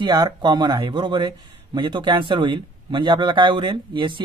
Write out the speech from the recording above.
Arc common आहे, बरोबर आहे. म्हणजे तो कॅन्सल होईल. म्हणजे आपल्याला काय उरेल? AC.